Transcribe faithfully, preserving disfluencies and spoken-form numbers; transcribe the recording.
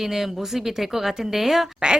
모습이 될 것 같은데요. 빨